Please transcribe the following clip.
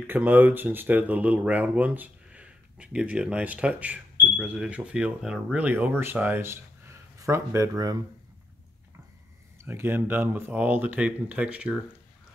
Commodes instead of the little round ones, which gives you a nice touch, good residential feel, and a really oversized front bedroom. Again, done with all the tape and texture.